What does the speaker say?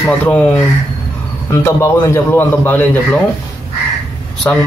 మాత్రం అంత బాగుందని చెప్పలేము, అంత బాగలేదని చెప్పలేము. సాంగ్.